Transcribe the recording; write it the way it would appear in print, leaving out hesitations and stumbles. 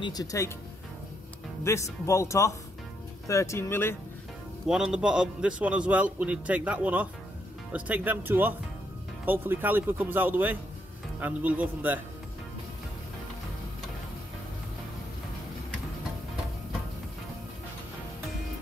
Need to take this bolt off, 13 milli, one on the bottom, this one as well. We need to take that one off. Let's take them two off. Hopefully caliper comes out of the way and we'll go from there.